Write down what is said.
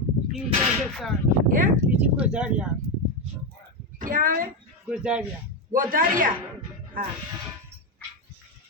હે? બીજી ગોઝારિયા. ક્યાં આવે? ગોઝારિયા. ગોધારિયા, હા.